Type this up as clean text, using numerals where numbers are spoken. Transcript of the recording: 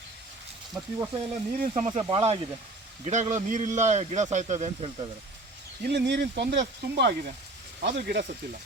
ಮತ್ತು ಈ ವರ್ಷ ಎಲ್ಲ ನೀರಿನ ಸಮಸ್ಯೆ ಭಾಳ ಆಗಿದೆ. ಗಿಡಗಳು ನೀರಿಲ್ಲ, ಗಿಡ ಸಾಯ್ತದೆ ಅಂತ ಹೇಳ್ತಾ ಇದ್ದಾರೆ. ಇಲ್ಲಿ ನೀರಿನ ತೊಂದರೆ ತುಂಬ ಆಗಿದೆ, ಆದರೂ ಗಿಡ ಸತ್ತಿಲ್ಲ.